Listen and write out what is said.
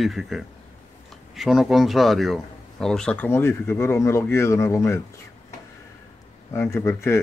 Modifiche. Sono contrario allo stacco modifiche, però me lo chiedono e lo metto, anche perché.